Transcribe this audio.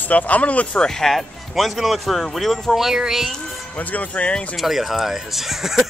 Stuff. I'm going to look for a hat. Wen's going to look for, what are you looking for, Wen? Earrings. Wen's going to look for earrings. I'm trying to get high.